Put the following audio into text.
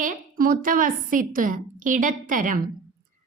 മുത്തവസ്സിത്ത്, ഇടത്തരം.